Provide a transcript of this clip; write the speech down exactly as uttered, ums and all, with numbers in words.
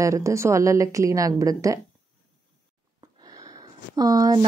ಇರುತ್ತೆ. ಸೊ ಅಲ್ಲಲ್ಲೇ ಕ್ಲೀನ್ ಆಗಿಬಿಡುತ್ತೆ.